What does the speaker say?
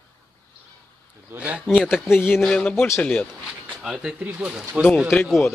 Доля? Нет, так ей, наверное, больше лет. А это 3 года. Думаю, 3 года.